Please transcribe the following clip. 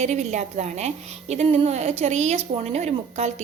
എരിവില്ലാത്തതാണ്. ഇതിൽ നിന്ന് ചെറിയ സ്പൂണിന് ഒരു 3/4.